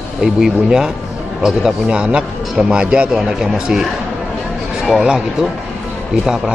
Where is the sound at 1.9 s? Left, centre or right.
Right.